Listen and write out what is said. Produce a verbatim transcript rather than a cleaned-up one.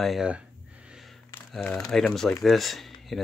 uh, uh, items like this.